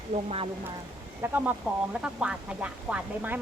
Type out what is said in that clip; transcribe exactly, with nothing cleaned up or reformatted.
ลงมาลงมา แล้วก็มากองแล้วก็กวาดขยะกวาดใบไม้